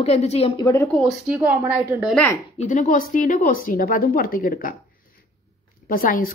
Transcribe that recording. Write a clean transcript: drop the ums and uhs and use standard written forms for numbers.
നമുക്ക് എന്ത് ചെയ്യും? ഇവിടെ ഒരു cos T common ആയിട്ടുണ്ട് അല്ലേ? ഇതിന് കോസ് ടി ഉണ്ട്, കോസ് ടി ഉണ്ട്. അപ്പൊ അതും പുറത്തേക്ക് എടുക്കാം. അപ്പൊ സൈൻ.